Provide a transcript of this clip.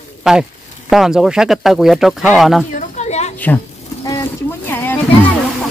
ไปตอนจะใช้cái tay của cho khó nó.